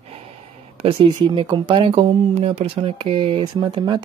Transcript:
Pero si me comparan con una persona que es matemática,